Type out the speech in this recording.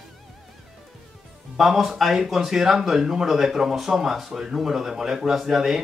Vamos a ir considerando el número de cromosomas o el número de moléculas de ADN.